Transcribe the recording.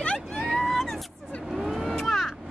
Thank you. This is mwah.